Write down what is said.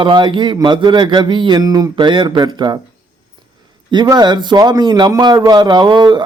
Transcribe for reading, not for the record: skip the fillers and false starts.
ஆகி மதுரகவி என்னும் பெயர் பெற்றார். இவர் சுவாமி நம்மாழ்வார்.